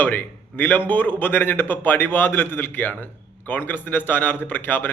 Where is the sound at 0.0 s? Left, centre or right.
Left.